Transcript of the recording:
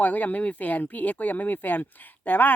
อยก็ยังไม่มีแฟน พี่เอสก็ยังไม่มีแฟน แต่ว่า